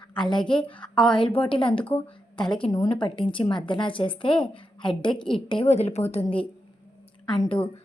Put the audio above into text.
అలాగే ఆ oil bottle అందుకు, తలకి నూనె పట్టించి మద్దనా చేస్తే హెడ్డేక్ ఇట్టే వదిలిపోతుంది అంటూ.